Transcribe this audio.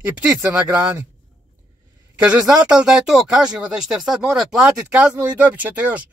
I ptice na grani. Kaže, znate li da je to kažnjivo, da ćete sad morat platit kaznu i dobit ćete još.